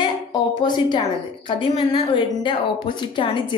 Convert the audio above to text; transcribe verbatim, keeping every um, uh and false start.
Opposite ആണത്. ഖദീം എന്ന വേർഡിന്റെ opposite ആണ്.